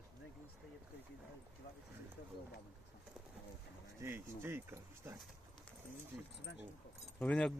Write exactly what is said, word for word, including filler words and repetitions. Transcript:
Як він стає, такий кидається, що до Обами так само. Стій, стій, кажу, встань. Стій. Ну він як.